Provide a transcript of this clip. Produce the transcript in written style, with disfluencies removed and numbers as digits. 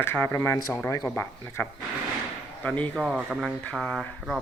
ราคาประมาณ 200 กว่าบาทนะครับ ตอนนี้ก็กำลังทารอบ